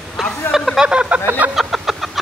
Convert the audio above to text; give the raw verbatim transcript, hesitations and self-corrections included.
आप भी।